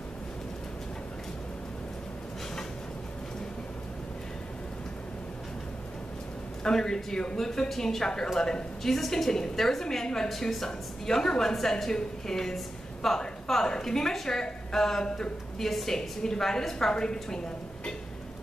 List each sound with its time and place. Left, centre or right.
6.6 s a woman's voice: centre
8.9 s a woman's voice: centre